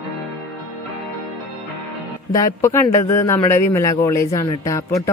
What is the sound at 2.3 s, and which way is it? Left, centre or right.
Speech, centre.